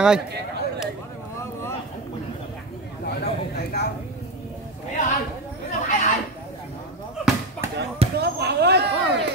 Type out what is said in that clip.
Ơi.